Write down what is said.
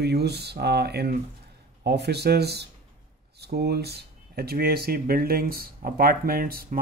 Use in offices, schools, HVAC buildings, apartments,